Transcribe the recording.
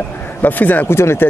Bafriza na kuti wana.